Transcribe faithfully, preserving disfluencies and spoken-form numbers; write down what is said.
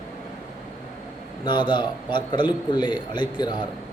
நாதா பாற்கடலுக்குள்ளே அழைக்கிறார்.